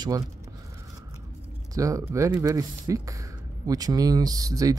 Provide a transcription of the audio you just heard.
One. They're very, very thick, which means they